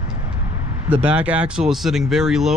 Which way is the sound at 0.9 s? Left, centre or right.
Centre.